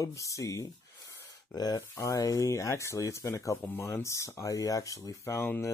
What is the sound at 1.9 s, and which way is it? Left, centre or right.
Speech, left.